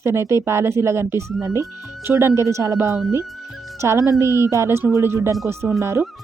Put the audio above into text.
అయితే ఈ ప్యాలెస్ ఇలా కనిపిస్తుందండి. చూడడానికి అయితే చాలా బాగుంది. చాలా మంది ఈ ప్యాలెస్ను కూడా చూడడానికి వస్తూ ఉన్నారు.